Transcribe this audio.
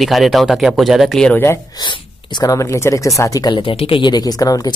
दिखा देता हूँ ताकि आपको ज़्यादा क्लियर हो जाए। इसका नॉमेनक्लेचर इसके साथ ही कर लेते हैं, ठीक है। ये देखिए इसका नॉमेनक्लेचर।